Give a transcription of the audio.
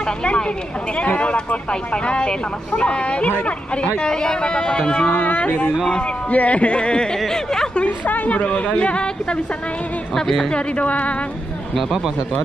2枚ですね。ローラーコースターいっぱい乗って楽しんでください。はい。ありがとうございます。 Yeay. Ya bisa ya. Berapa kali? Ya, kita bisa naik. Tapi satu hari doang. Nggak apa-apa, satu hari.